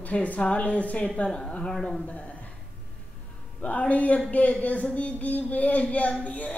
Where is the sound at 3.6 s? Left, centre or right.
Left.